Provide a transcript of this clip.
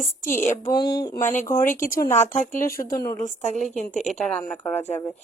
এবং মানে ঘরে কিছু না থাকলে শুধু নুডলস থাকলেই কিন্তু এটা রান্না করা যাবে।